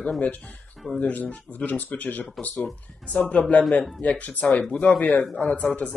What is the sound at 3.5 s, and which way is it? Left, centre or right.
Speech, centre.